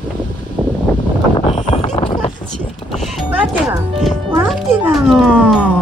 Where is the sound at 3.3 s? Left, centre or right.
Centre.